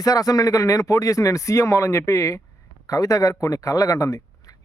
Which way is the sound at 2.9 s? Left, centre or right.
Left.